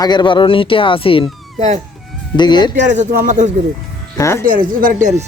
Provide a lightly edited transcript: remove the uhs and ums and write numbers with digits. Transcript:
আগের বারও নিটে আসিন দিঘির। টিয়ার আছে তোমার মাথা হুজ করে। হ্যাঁ? টিয়ার আছে, এবার টিয়ার আছে।